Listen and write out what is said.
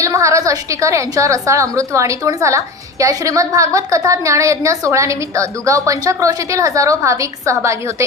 महाराज अष्टीकर यांच्या रसाळ अमृतवाणीतून झाला. या श्रीमद भागवत कथा ज्ञानयज्ञ सोहळ्यानिमित्त दुगाव पंचक्रोशीतील हजारो भाविक सहभागी होते.